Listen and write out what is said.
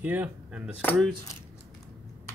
Here and the screws.